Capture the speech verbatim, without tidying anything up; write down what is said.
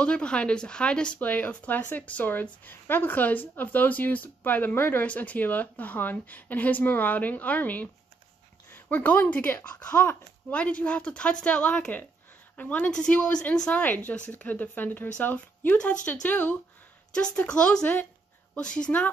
Her behind a high display of plastic swords, replicas of those used by the murderous Attila the Hun and his marauding army. We're going to get caught. Why did you have to touch that locket? I wanted to see what was inside, Jessica defended herself. You touched it too. Just to close it. Well, she's not.